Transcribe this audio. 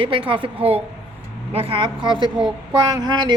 เป็นขอบ 16 นะครับ ขอบ 16 กว้าง 5 นิ้ว